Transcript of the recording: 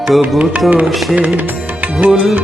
তবু তো সে ভুল।